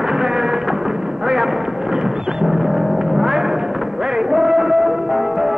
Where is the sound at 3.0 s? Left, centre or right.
Centre.